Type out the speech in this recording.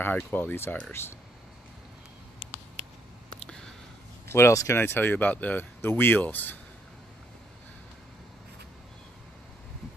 High quality tires. What else can I tell you about the wheels?